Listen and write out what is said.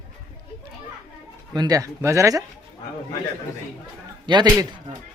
कोणत्या बाजाराच्या या थैलीत.